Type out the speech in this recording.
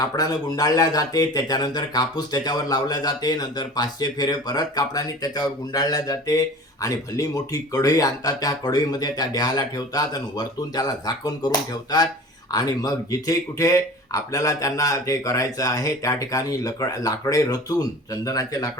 कापडानं गुंडाळल्या जाते, त्याच्यानंतर कापूस त्याच्यावर लावला जाते, नंतर 500 फेरे परत कापडाने त्याच्यावर गुंडाळल्या जाते आणि भली मोठी कढई आणतात, त्या कढईमध्ये त्या देहाला ठेवतात आणि वरतून त्याला झाकण करून ठेवतात. आणि मग जिथे कुठे आपल्याला त्यांना ते करायचं आहे त्या ठिकाणी लाकडे रचून, चंदनाचे लाकडे.